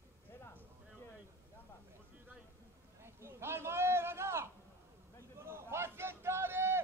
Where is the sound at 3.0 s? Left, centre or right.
Right.